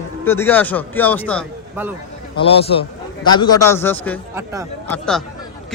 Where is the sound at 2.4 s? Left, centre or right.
Centre.